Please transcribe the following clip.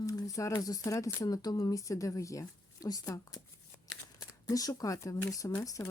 Зараз зосередитися на тому місці, де ви є. Ось так. Не шукати, воно саме все.